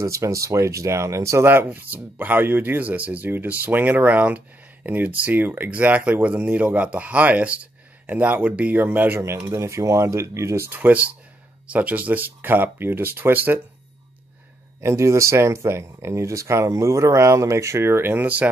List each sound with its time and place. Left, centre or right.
0.0 s speech: right
1.5 s speech: right
9.5 s speech: right
10.7 s speech: centre
14.8 s speech: right